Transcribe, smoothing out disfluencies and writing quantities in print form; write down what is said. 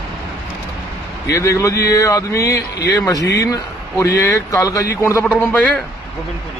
ये देख लो जी, ये आदमी, ये मशीन और ये कालका जी, कौन सा पेट्रोल पंप है ये? गोविंदपुरी।